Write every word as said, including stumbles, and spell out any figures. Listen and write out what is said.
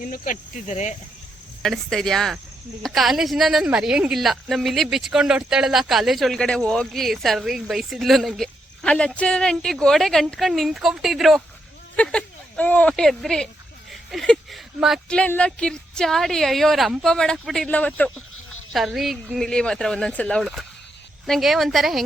ಇನ್ನು ಕಟ್ಟಿದರೆ. ಕಾಣಿಸ್ತಾ ಇದ್ಯಾ? ಕಾಲೇಜ್ನ ನಾನು ಮರೆಯಂಗಿಲ್ಲ. ನಮ್ಮ ಇಲ್ಲಿ ಬಿಚ್ಕೊಂಡು ಹೊಡ್ತಾಳಲ್ಲ, ಕಾಲೇಜ್ ಒಳಗಡೆ ಹೋಗಿ ಸರ್ರಿಗೆ ಬೈಸಿದ್ಲು ನಂಗೆ. ಆ ಲೆಕ್ಚರರ್ ಅಂಟಿ ಗೋಡೆಗೆ ಅಂಟ್ಕೊಂಡು ನಿಂತ್ಕೊಂಬಿಟ್ಟಿದ್ರು. ಹ್ಞೂ, ಎದ್ರಿ ಮಕ್ಳೆಲ್ಲ ಕಿರ್ಚಾಡಿ ಅಯ್ಯೋ ರಂಪ ಮಾಡಾಕ್ಬಿಟ್ಟಿದ್ಲ ಅವತ್ತು. ಸರ್ರಿಗ್ ಮಿಲಿ ಮಾತ್ರ ಒಂದೊಂದ್ಸಲ ಅವಳು ನಂಗೆ ಒಂಥರ ಹೆಂಗ್.